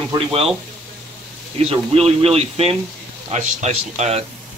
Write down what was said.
Pretty well. These are really, really thin. I